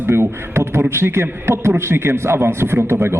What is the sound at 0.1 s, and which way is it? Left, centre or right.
A man's voice, right.